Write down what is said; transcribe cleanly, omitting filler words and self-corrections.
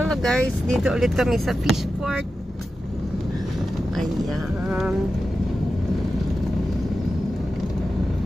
Hello guys, dito ulit kami sa Fishport. Ayan.